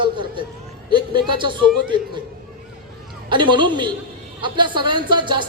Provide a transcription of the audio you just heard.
करतायत, एकमेकाच्या सोबत येत नाही. आणि म्हणून मी आपल्या सगळ्यांचा जास्त.